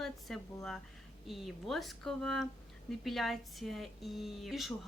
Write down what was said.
Це була і воскова депіляція, і шуга.